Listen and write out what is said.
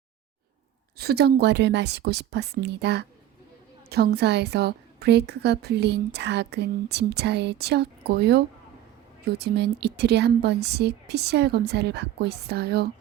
수정과를 마시고 싶었습니다. 경사에서 브레이크가 풀린 작은 짐차에 치였고요. 요즘은 이틀에 한 번씩 PCR 검사를 받고 있어요.